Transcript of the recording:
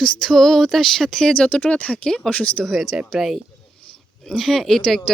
সুস্থতার সাথে যতটা থাকে অসুস্থ হয়ে যায় প্রায়ই। হ্যাঁ, এটা একটা।